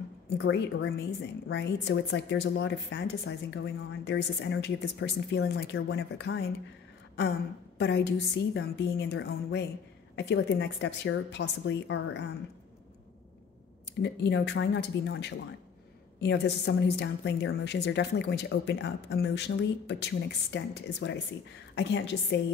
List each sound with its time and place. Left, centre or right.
0.4 s a woman's voice: left
14.0 s a woman's voice: left